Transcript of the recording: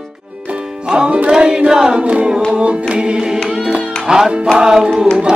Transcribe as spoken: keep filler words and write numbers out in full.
आउँदैन मुक्ति हात पाउ।